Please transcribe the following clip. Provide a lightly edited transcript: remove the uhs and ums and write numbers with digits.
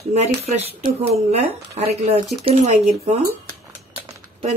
இது மாதிரி fresh to ஹோமில் 1/2 கிலோ சிக்கன் வாங்கியிருக்கோம். இப்போ